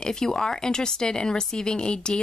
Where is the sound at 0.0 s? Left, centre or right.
Centre.